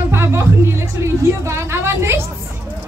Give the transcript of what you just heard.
Ein paar Wochen, die literally hier waren, aber nichts.